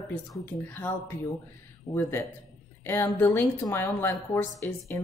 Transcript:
Who can help you with it. And the link to my online course is in